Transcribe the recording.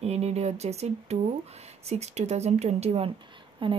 EDD వచ్చేసి 2/6/2021.